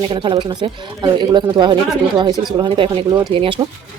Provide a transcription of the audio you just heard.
এখানে থালা বাসন আছে, আর এগুলো এখানে ধোয়া হয়নি, কিছুগুলো ধোয়া হয়েছে, কিছুগুলো হয়নি। তো এখন এগুলো ধুয়ে নিয়ে আসবো।